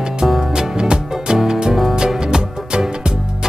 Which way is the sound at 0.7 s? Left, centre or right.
Right.